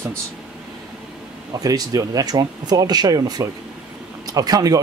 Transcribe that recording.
I could easily do it on the Datron. I thought I'd just show you on the Fluke. I've currently got